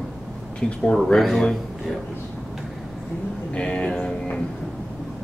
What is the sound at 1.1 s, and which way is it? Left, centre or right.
Speech, centre.